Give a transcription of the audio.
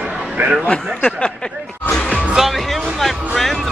Better luck next time. So I'm here with my friends.